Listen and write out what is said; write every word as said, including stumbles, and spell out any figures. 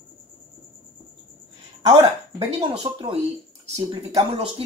Ahora, venimos nosotros y simplificamos los